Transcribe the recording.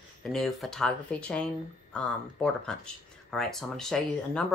The new photography chain border punch. All right, so I'm going to show you a number.